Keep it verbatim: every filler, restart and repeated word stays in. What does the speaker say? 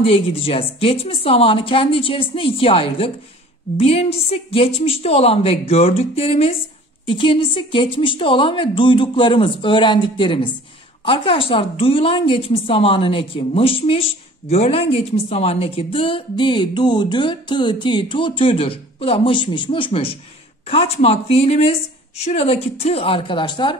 Diye gideceğiz. Geçmiş zamanı kendi içerisinde ikiye ayırdık. Birincisi geçmişte olan ve gördüklerimiz. İkincisi geçmişte olan ve duyduklarımız, öğrendiklerimiz. Arkadaşlar duyulan geçmiş zamanın eki mış miş, görülen geçmiş zamanın eki d, di, du, dü, t, ti, tu, tü'dür. Bu da mış miş, muş muş. Kaçmak fiilimiz şuradaki t arkadaşlar.